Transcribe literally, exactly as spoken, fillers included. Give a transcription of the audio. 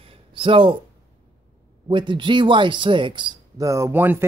So with the G Y six, the one fifty.